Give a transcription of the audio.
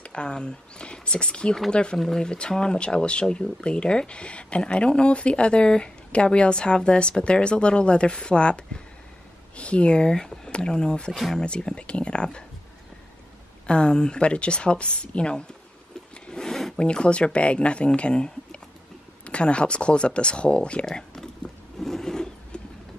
6 key holder from Louis Vuitton, which I will show you later. And I don't know if the other Gabrielles have this, but there is a little leather flap here. I don't know if the camera's even picking it up. But it just helps, you know, when you close your bag, nothing can kind of helps close up this hole here.